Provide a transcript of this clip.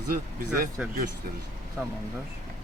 Bize Gösterir. gösterir. Tamamdır.